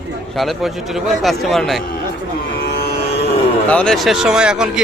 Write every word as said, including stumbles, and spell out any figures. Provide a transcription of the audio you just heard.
সাড়ে পঁয়ষট্টির উপর কাস্টমার নাই। তাহলে শেষ সময় এখন কি?